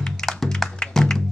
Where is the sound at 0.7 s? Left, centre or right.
Centre.